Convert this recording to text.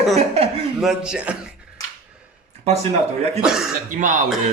No cia... Patrzcie na to, jaki Jaki mały.